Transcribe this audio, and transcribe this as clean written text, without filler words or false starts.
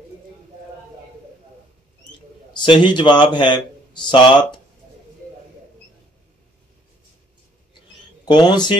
सही जवाब है 7। कौन सी